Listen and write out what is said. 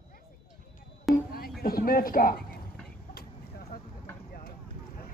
इस मैच का।